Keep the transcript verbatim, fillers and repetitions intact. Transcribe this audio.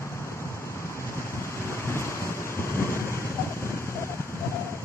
(no speech)